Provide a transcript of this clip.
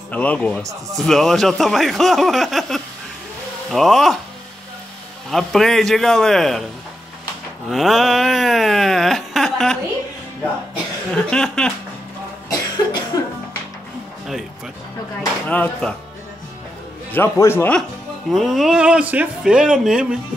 Ela gosta, senão ela já tava reclamando. Ó! Aprende, galera. Ah. Já. Aí, pode. Ah, tá. Já pôs lá? Nossa, é feira mesmo, hein?